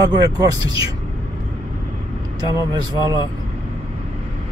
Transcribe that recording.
Blagoje Kostić. Tamo me zvala.